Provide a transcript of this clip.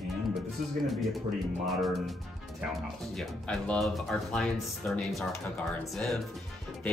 But this is gonna be a pretty modern townhouse. Yeah, I love our clients. Their names are Hagar and Ziv. They